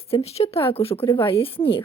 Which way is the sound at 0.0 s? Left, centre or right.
Left.